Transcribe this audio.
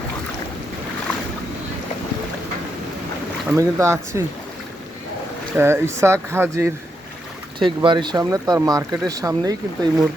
আমি কিন্তু আছি ইসাক হাজির ঠিক বাড়ির সামনে, তার মার্কেটের সামনেই কিন্তু এই মুহূর্তে।